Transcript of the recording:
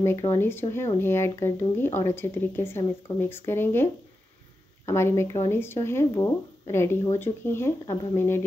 Macaronis जो है उन्हें ऐड कर दूंगी और अच्छे तरीके से हम इसको मिक्स करेंगे। हमारी मैक्रोनीज जो हैं वो रेडी हो चुकी हैं। अब हम इन्हें